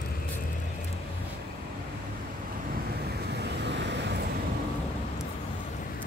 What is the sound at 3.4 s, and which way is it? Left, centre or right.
Vehicle, right.